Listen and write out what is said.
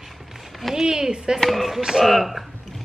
Ej, sve sam srušio.